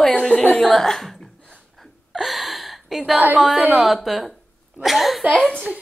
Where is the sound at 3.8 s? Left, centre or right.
Centre.